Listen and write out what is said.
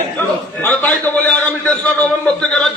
আর তাই তো বলে আগামী 3রা নভেম্বর থেকে।